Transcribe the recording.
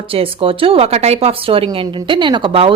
చేసుకోవచ్చు. ఒక type of storing ఏంటంటే నేను ఒక బౌల్